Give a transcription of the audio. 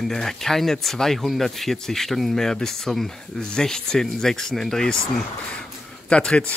Keine 240 Stunden mehr bis zum 16.06. in Dresden. Da tritt